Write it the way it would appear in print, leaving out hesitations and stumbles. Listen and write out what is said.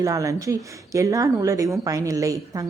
எல்லா நூலறிவும் பயனில்லை.